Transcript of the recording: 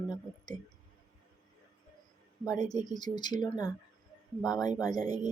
করতে। বাড়িতে কিছু ছিল না, বাবাই বাজারে গিয়ে।